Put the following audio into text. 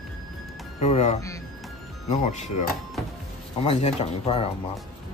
是不是？嗯。能好吃啊！妈妈，你先整一块啊，妈。